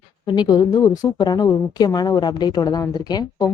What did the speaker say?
இன்னைக்கு வந்து ஒரு சூப்பரான ஒரு முக்கியமான ஒரு அப்டேட்டோட தான் வந்திருக்கேன்.